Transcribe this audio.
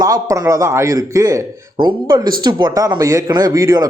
Flop படங்களாக தான் ஆயிருக்கு. ரொம்ப லிஸ்ட்டு போட்டால் நம்ம ஏற்கனவே வீடியோவில்.